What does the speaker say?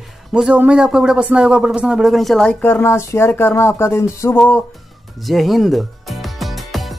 मुझे उम्मीद है आपको वीडियो पसंद आएगा। वीडियो पसंद आए वीडियो के नीचे लाइक करना, शेयर करना। आपका दिन शुभ हो। जय हिंद।